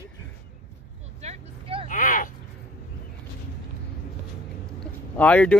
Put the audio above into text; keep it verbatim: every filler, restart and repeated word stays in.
Little dirt in the skirt. Ah! Oh, you're doing.